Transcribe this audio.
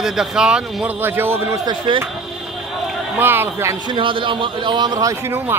دخان ومرضى جوا بالمستشفى، ما اعرف يعني شنو هذا الأوامر هاي شنو ما.